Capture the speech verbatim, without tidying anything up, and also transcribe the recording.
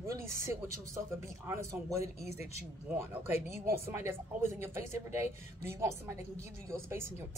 Really sit with yourself and be honest on what it is that you want, okay? Do you want somebody that's always in your face every day? Do you want somebody that can give you your space and your